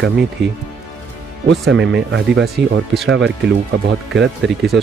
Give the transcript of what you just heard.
कमी थी, उस समय में आदिवासी और पिछड़ा वर्ग के लोगों का बहुत गलत तरीके से।